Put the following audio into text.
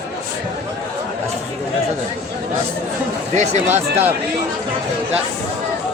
দেশে মাছ দাম।